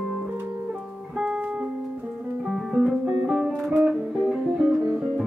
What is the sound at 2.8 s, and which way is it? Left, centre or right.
Music, centre.